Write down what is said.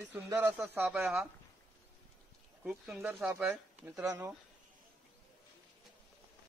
सुंदर असा साप आहे हा, खूप सुंदर साप आहे मित्रांनो.